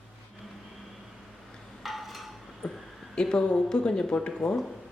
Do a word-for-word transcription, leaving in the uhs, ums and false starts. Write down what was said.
இப்போ உப்பு கொஞ்சம் போட்டுக்குவோம்.